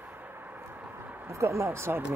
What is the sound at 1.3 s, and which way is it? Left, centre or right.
Speech, right.